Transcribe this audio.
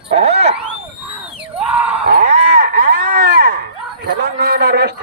ఆహా! ఆ, ఆ! తెలంగాణ రాష్ట్ర.